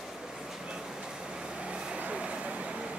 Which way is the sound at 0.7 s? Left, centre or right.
Centre.